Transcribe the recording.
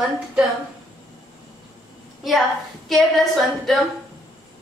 Term. Yeah, k plus 1 term.